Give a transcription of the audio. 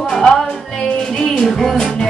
A lady whose name.